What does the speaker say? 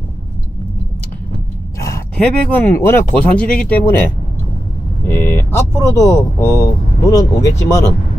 자, 태백은 워낙 고산지대이기 때문에 앞으로도 눈은 오겠지만은.